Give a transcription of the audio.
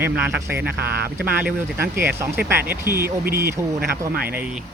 เอ็มร้านซักเซสนะครับจะมารีวิวติดตั้งเกจ248 ST OBD2 นะครับ ตัวใหม่ใน